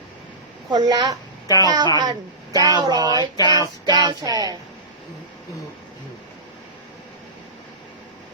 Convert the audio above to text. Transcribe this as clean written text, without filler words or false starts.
คนละ 9,999 แชร์